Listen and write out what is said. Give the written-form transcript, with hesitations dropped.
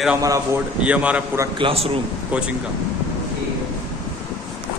हमारा बोर्ड, ये हमारा पूरा क्लासरूम कोचिंग का।